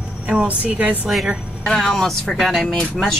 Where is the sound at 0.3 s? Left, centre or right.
Right.